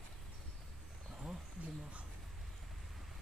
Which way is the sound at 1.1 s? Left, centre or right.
Centre.